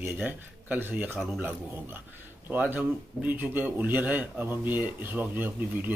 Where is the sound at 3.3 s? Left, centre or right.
Right.